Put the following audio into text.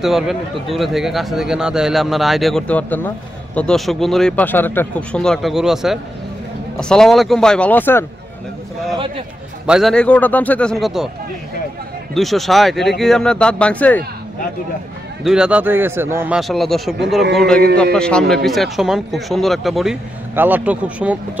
পারবেন, একটু দূরে থেকে, কাছে থেকে না দেখাইলে আপনারা আইডিয়া করতে পারতেন না। তো দর্শক বন্ধুরা, এই পাশে আর একটা খুব সুন্দর একটা গরু আছে। আসসালামু আলাইকুম ভাই, ভালো আছেন? ভাইজান, এই গরুটার দাম চাইতেছেন কত? 260। এটা কি আপনার দাঁত ভাঙছে? দুইটা দাঁত হয়ে গেছে। মাশাআল্লাহ দর্শক বন্ধুরা, গরুটা কিন্তু আপনার সামনে পিছে এক সমান, খুব সুন্দর একটা বডি, কালারটা খুব।